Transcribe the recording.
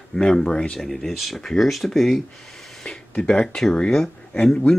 membranes, and it appears to be the bacteria, and we